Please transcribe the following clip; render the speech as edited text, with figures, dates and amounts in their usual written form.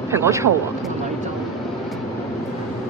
蘋果醋啊！米酒。